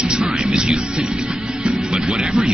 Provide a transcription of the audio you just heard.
Time as you think. But whatever you